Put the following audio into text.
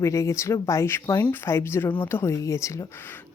বেড়ে গেছিলো, 22.50-র মতো হয়ে গিয়েছিলো।